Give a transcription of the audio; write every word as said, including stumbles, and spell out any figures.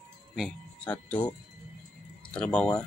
Nih, satu taruh bawah.